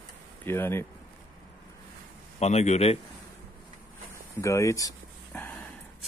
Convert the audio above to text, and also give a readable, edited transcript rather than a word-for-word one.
Yani bana göre gayet.